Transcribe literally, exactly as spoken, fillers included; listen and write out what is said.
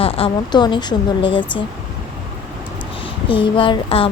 আমার তো অনেক সুন্দর লেগেছে। এইবার।